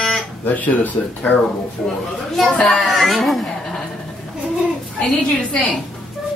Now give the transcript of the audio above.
That should have said terrible for. I need you to sing.